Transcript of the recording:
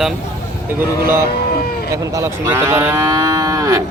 এই গরুগুলো এখন কালেকশন করতে পারেন।